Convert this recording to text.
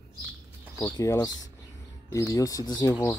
Porque elas iriam se desenvolver.